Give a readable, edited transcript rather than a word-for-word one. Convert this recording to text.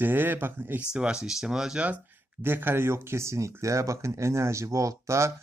Bakın eksi varsa işlem alacağız. D kare yok kesinlikle. Bakın enerji voltta.